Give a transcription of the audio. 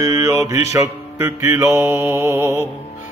अभिषक्त किला।